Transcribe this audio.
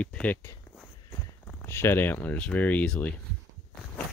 Pick shed antlers very easily.